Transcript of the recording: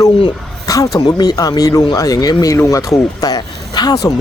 ลุงถ้าสมมุติมีลุงอะอย่างเงี้ยมีลุงอะถูก แต่ถ้าสม